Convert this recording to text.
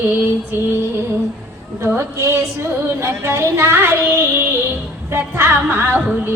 डोके सून करणारी प्रथा माहुली.